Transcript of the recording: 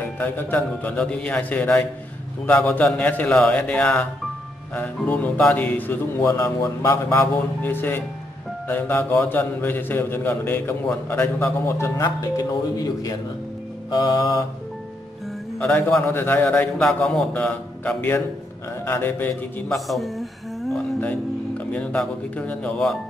Thấy các chân của chuẩn giao tiếp I2C ở đây. Chúng ta có chân SCL, SDA. Module chúng ta thì sử dụng nguồn là nguồn 3,3V DC. Đây chúng ta có chân VCC và chân GND cấp nguồn. Ở đây chúng ta có một chân ngắt để kết nối với điều khiển. Ở đây các bạn có thể thấy ở đây chúng ta có một cảm biến ADP 9930. Các bạn thấy cảm biến chúng ta có kích thước rất nhỏ gọn.